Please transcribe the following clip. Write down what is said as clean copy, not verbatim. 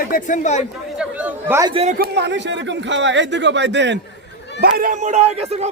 দেখছেন ভাই, ভাই যেরকম মানুষ এরকম খাওয়া। এই দেখো ভাই, দেন বাইরে মোড়া হয়ে গেছে।